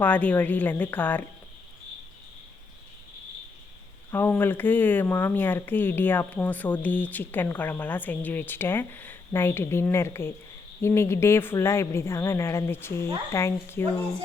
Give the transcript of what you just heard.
பாதி வழியிலேருந்து கார். அவங்களுக்கு மாமியாருக்கு இடியாப்பம், சொதி, சிக்கன் குழம்பெல்லாம் செஞ்சு வச்சுட்டேன் நைட்டு டின்னருக்கு. இன்றைக்கி டே ஃபுல்லாக இப்படி தாங்க நடந்துச்சு. Thank you.